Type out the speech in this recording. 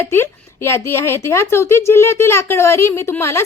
यादी आहे. ह्या 34 जिल्ह्यातील आकडेवारी मी तुम्हाला.